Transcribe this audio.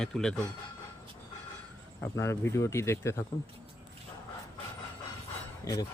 তুলে ধরব। আপনারা ভিডিওটি দেখতে থাকুন। এই দেখুন।